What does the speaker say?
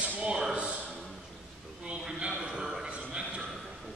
Scores will remember her as a mentor.